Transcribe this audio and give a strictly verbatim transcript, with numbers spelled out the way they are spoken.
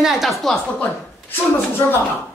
Najt ashtu as kërkon. Shuj mos më shërdhana.